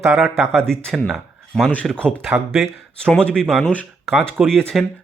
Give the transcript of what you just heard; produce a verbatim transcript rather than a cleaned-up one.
তারা টাকা দিচ্ছেন না। মানুষের ক্ষোভ থাকবে। শ্রমজীবী মানুষ কাজ করিয়েছেন।